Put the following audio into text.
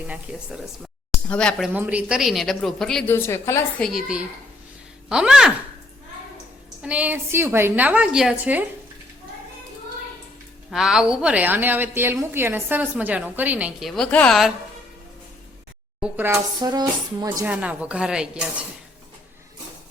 નાખીએ સરસ. હવે આપણે મમરી તરીને ડબરો ભરી લીધો છે, ખલાસ થઈ ગઈ હતી હમા. અને શિવભાઈ નાવા ગયા છે. હા, આવું ભરે. અને હવે તેલ મૂકી અને સરસ મજાનો કરી નાખીએ વઘાર. છોકરા સરસ મજાના વઘારાઈ ગયા છે.